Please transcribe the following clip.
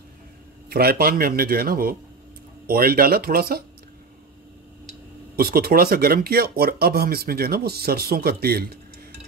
Fry पान में हमने जो है ना वो ऑयल डाला थोड़ा सा, उसको थोड़ा सा गर्म किया और अब हम इसमें जो है ना वो सरसों का तेल।